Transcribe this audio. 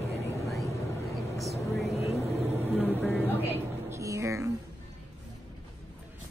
Getting my x-ray number here.